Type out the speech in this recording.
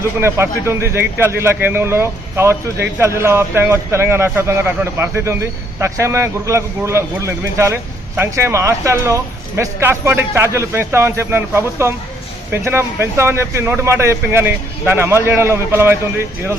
చదువుకునే పరిస్థితి ఉంది. జగిత్యాల జిల్లా కేంద్రంలో కావచ్చు, జగిత్యాల జిల్లా వ్యాప్తంగా కావచ్చు, తెలంగాణ రాష్ట్ర వ్యాప్తంగా అటువంటి పరిస్థితి ఉంది. తక్షణమే గురుకులకు గుడులు నిర్మించాలి. సంక్షేమ హాస్టల్లో మెస్ కాస్మెటిక్ ఛార్జీలు పెంచుతామని చెప్పిన ప్రభుత్వం పెంచుతామని చెప్పి నోటి మాట చెప్పింది, కానీ దాన్ని అమలు చేయడంలో విఫలమవుతుంది. ఈరోజు.